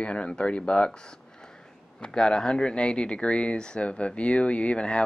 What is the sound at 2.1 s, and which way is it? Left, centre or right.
Speech, centre.